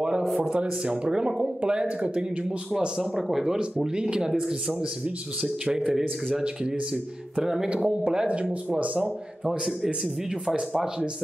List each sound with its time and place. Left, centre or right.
0.5 s speech: right
3.0 s speech: centre
3.8 s speech: centre
7.4 s speech: centre
7.7 s speech: right